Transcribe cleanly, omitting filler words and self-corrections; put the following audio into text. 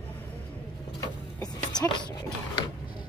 This is textured.